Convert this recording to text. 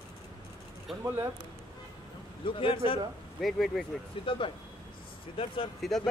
One more left. Look here, sir. Wait, wait, wait, wait. Siddharth bhai. Siddharth sir. Siddharth.